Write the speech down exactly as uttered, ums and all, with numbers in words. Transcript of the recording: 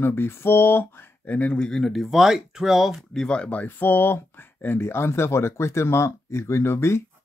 To be four, and then we're going to divide twelve divided by four, and the answer for the question mark is going to be